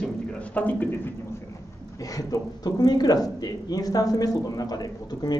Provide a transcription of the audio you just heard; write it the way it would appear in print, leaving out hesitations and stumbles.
を見てください。 static ってついてますよね。匿名クラスって、インスタンスメソッドの中でこう匿名